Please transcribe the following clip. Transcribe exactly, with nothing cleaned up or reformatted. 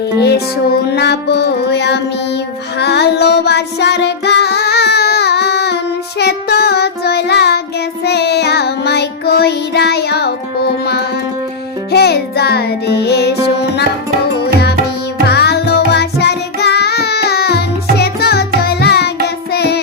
শোনাবো আমি ভালোবাসার গান, সে তো চলা গেছে আমায় কইরাই অপমান। হে যারে শোনাবো আমি ভালোবাসার গান, সে তো চলা গেছে।